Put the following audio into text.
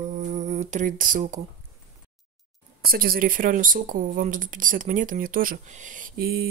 Трейд-ссылку. Кстати, за реферальную ссылку вам дадут 50 монет, и мне тоже. И